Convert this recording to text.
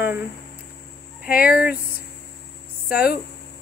Pears soap.